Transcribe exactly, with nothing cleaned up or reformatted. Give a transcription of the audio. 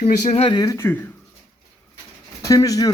Kümesin her yeri tüy. Temizliyorum.